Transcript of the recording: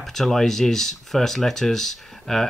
Capitalizes first letters.